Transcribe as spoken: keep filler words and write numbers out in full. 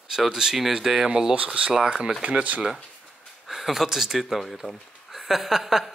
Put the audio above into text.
Zo te zien is D helemaal losgeslagen met knutselen. Wat is dit nou weer dan?